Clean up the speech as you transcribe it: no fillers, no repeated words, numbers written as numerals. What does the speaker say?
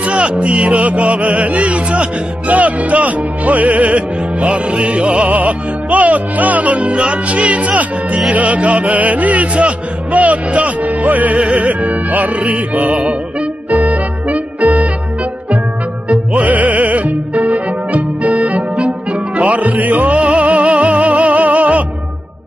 Tira ca venița, botta, oe, arria, botta mannaggia, tira ca venița, botta, oe, arria. Oe, arria.